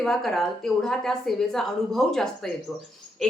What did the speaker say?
सेवा कराल तेवढा त्या सेवेचा अनुभव जास्त येतो.